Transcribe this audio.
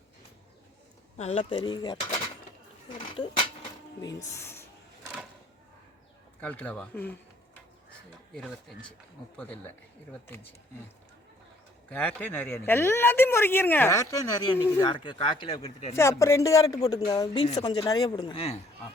நல்லா பெரிய carrot, carrot, beans. கால் கிலோவா? ம். சரி, 25, 30 இல்லை, 25. ம், கேரட்டே நிறைய நிற்கிது. எல்லாத்தையும் பொறுக்கிருங்க. கேரட்டே நிறைய நிற்கிது. அரை கிலோ, கால் கிலோ எடுத்துட்டு. சரி, அப்புறம் ரெண்டு கேரட் போட்டுக்கங்க. பீன்ஸை கொஞ்சம் நிறைய போடுங்க. ஆ.